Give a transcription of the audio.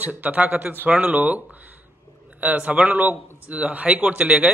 तथाकथित सवर्ण लोग हाई कोर्ट चले गए।